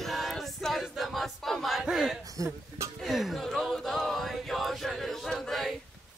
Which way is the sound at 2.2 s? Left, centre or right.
Right.